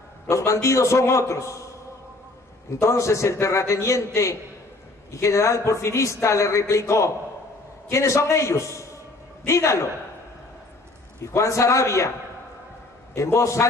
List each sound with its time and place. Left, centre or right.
0.3 s a man's voice: left
2.8 s a man's voice: left
11.3 s a man's voice: left
13.1 s a man's voice: left